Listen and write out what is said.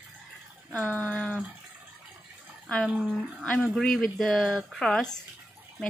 I'm agree with the cross.